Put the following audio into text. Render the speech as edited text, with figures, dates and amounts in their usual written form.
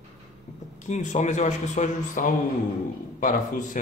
Um pouquinho só, mas eu acho que é só ajustar o parafuso.